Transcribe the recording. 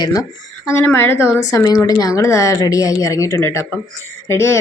അങ്ങനെ മഴ തോന്നുന്ന സമയം കൊണ്ട് ഞങ്ങൾ റെഡിയായി ഇറങ്ങിയിട്ടുണ്ട് കേട്ടോ. അപ്പം റെഡിയായി.